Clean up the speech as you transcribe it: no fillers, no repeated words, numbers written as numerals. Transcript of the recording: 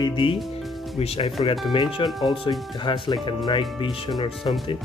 which I forgot to mention. Also, it has like a night vision or something.